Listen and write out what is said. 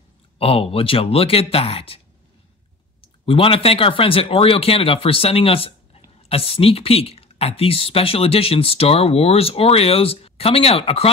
Oh, would you look at that? We want to thank our friends at Oreo Canada for sending us a sneak peek at these special edition Star Wars Oreos coming out across